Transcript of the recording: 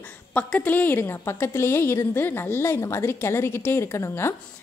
பக்கத்துலேயே இருங்க, பக்கத்துலேயே இருந்து நல்லா இந்த மாதிரி கிளறிக்கிட்டே இருக்கணுங்க.